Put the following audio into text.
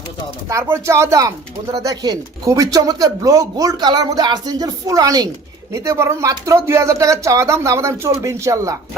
তারপর চাওয়া দাম। বন্ধুরা দেখেন, খুবই চমৎকার blue gold colour মধ্যে archangel full running, নিতে পারবেন মাত্র 2000 টাকা চাওয়া দাম, দামাদাম চলবে ইনশাল্লাহ।